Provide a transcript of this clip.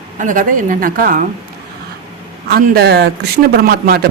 அந்த கதை என்னன்னாக்கா, அந்த கிருஷ்ண பரமாத்மாட்ட.